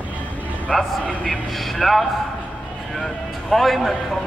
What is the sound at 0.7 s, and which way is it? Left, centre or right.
Speech, left.